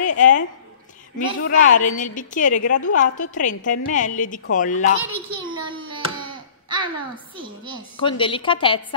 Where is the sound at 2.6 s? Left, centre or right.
Left.